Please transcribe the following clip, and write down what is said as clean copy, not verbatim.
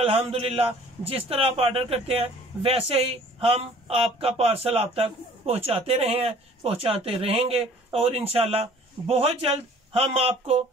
अल्हम्दुलिल्लाह जिस तरह आप ऑर्डर करते हैं वैसे ही हम आपका पार्सल आप तक पहुंचाते रहे हैं, पहुंचाते रहेंगे और इंशाल्लाह बहुत जल्द हम आपको।